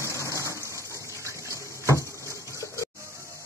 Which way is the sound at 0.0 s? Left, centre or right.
Left.